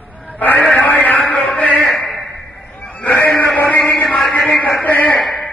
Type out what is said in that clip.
Private हवाई जहाज में उड़ते हैं, नरेंद्र मोदी जी की मार्केटिंग करते हैं।